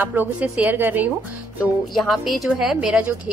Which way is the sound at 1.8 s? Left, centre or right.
Centre.